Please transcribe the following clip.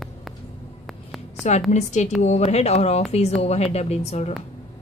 So administrative overhead or office overhead அப்படின்னு சொல்கிறோம்.